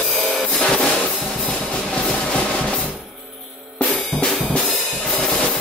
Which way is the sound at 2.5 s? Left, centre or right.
Centre.